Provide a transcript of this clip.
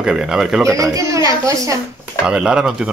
Que viene. A ver, ¿qué es lo que trae? Yo no entiendo una cosa. A ver, Lara no entiende.